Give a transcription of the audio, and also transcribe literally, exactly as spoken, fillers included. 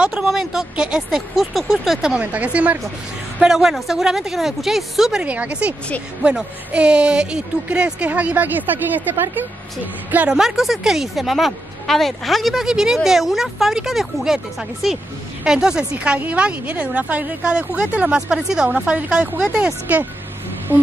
Otro momento que este, justo, justo este momento, ¿a que sí, Marcos? Pero bueno, seguramente que nos escuchéis súper bien, ¿a que sí? Sí. Bueno, eh, ¿y tú crees que Huggy Wuggy está aquí en este parque? Sí. Claro, Marcos es que dice, mamá, a ver, Huggy Wuggy viene de una fábrica de juguetes, ¿a que sí? Entonces, si Huggy Wuggy viene de una fábrica de juguetes, lo más parecido a una fábrica de juguetes es que Un